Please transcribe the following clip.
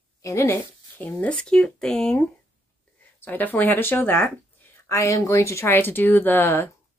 And in it came this cute thing. So I definitely had to show that. I am going to try to do the